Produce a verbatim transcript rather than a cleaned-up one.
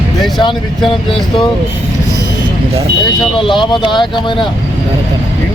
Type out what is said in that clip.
దేశాన్ని విచ్ఛిన్నం చేస్తూ దేశంలో లాభదాయకమైన.